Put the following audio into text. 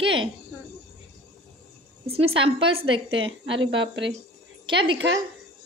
के इसमें सैंपल्स देखते हैं। अरे बाप रे, क्या दिखा?